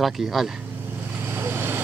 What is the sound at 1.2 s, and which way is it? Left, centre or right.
Vehicle, right.